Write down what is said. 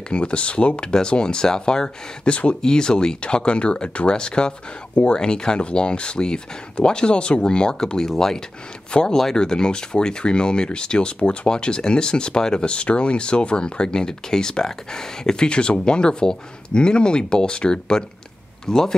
And with a sloped bezel and sapphire, this will easily tuck under a dress cuff or any kind of long sleeve. The watch is also remarkably light, far lighter than most 43mm steel sports watches, and this in spite of a sterling silver impregnated caseback. It features a wonderful, minimally bolstered, but loving